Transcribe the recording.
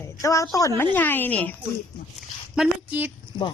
แต่ว่าต้นมันใหญ่นี่ มันไม่จี๊ด บอก